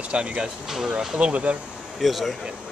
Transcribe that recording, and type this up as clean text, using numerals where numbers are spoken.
This time you guys were a little bit better. Yes, sir. Yeah.